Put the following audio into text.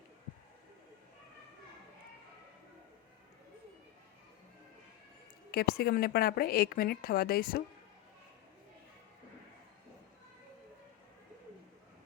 કેપ્સિકમને પણ આપણે 1 મિનિટ થવા દઈશું.